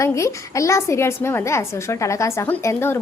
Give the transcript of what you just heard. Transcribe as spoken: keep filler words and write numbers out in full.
தொடங்கி எல்லா சீரியல்ஸுமே வந்து as usual telecast ஆகும். எந்த ஒரு.